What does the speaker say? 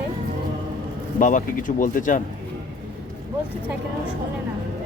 বাবাকে কিছু বলতে চান? বলতে চাই, কিন্তু শোনে না।